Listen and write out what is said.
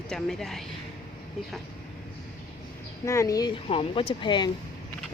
จำไม่ได้ นี่ค่ะ หน้านี้หอมก็จะแพง